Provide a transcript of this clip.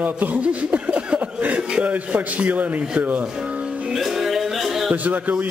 Na tom. To je fakt šílený, ty vole. To je takový.